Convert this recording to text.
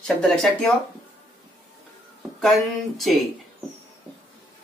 शब्द लक्षात ठेवा, कंचे.